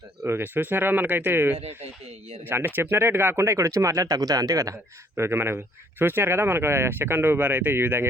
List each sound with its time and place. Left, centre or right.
0.3 s speech: right